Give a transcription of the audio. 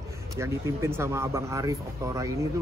Yang dipimpin sama Abang Arif Oktora ini tuh.